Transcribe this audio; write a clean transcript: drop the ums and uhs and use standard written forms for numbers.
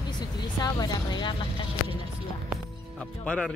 Que se utilizaba para regar las calles de la ciudad. Para.